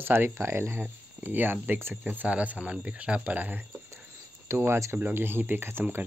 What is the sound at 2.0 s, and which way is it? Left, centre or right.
Speech, right.